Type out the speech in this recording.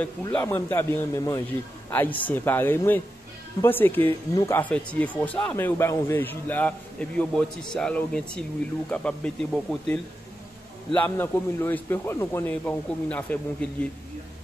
Poul la, mwen m ta byen renmen manje ayisyen parèy mwen. M panse ke nou ka fè ti efò sa, men yo bay yon vè ji la, epi yo ba w ti sa la, ou gen ti lwil ou kapab mete bò kote l. La m nan komin Lo Espejo, nou konnen e pa yon komin afè bon ke l ye.